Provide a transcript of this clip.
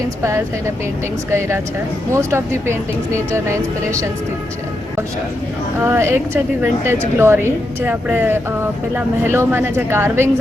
Inspire થઈને paintings કર્યા છે. Most of the paintings નેચરના ઇન્સ્પિરેશન્સથી જ છે. એક છે the vintage glory, જે આપણે પેલા મહેલોમાં જે કાર્વિંગ્સ.